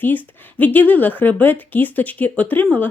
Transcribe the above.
Хвіст, відділила хребет, кісточки, отримала.